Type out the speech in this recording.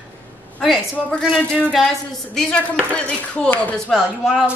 Okay, so what we're gonna do, guys, is these are completely cooled as well. You wanna